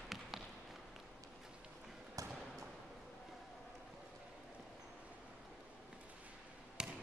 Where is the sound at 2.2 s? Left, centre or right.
Right.